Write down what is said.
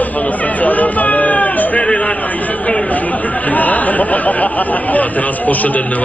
4 lata i Ja teraz poszedłem na